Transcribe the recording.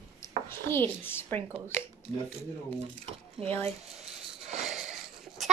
He eating sprinkles. Nothing at all. Really?